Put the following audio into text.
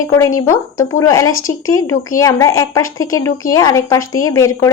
করে নিব। তো পুরো এলাস্টিকটি ঢুকিয়ে আমরা এক পাশ থেকে ঢুকিয়ে আরেক পাশ দিয়ে বের করে।